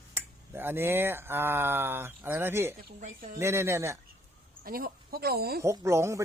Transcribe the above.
แต่อันนี้อะไรนะพี่ จะกรุงใบเซอร์ เนี่ย อันนี้ฮกหลง ฮกหลง